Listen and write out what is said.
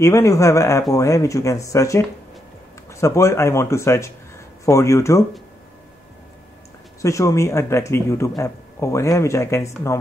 Even if you have an app over here which you can search it. Suppose I want to search for YouTube, so show me a directly YouTube app over here, which I can